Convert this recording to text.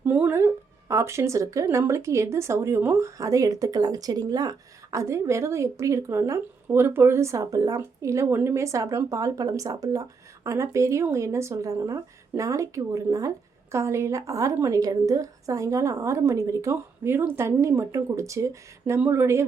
3 options இருக்குது. நம்மளுக்கு எது சௌரியமோ அதை எடுத்துக்கலாம், சரிங்களா? அது விரதம் எப்படி இருக்கணும்னா, ஒரு பொழுது சாப்பிட்லாம், இல்லை ஒன்றுமே சாப்பிடாம பால் பழம் சாப்பிட்லாம். ஆனால் பெரியவங்க என்ன சொல்கிறாங்கன்னா, நாளைக்கு ஒரு நாள் காலையில் 6 மணிலேருந்து சாயங்காலம் 6 மணி வரைக்கும் வெறும் தண்ணி மட்டும் குடித்து நம்மளுடைய